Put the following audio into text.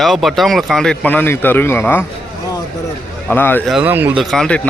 தேவைப்பட்டால் உங்களை கான்டாக்ட் பண்ணால் நீங்கள் தருவீங்களாண்ணா? அண்ணா, அதுதான் உங்களது கான்டாக்ட்.